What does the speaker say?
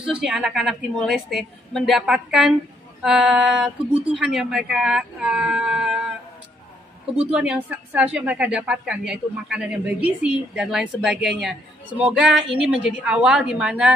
Khususnya anak-anak Timor Leste mendapatkan kebutuhan yang seharusnya mereka dapatkan, yaitu makanan yang bergizi dan lain sebagainya. Semoga ini menjadi awal di mana.